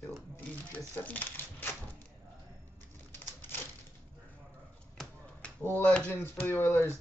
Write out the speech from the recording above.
Phil DiGiuseppe. Legends for the Oilers,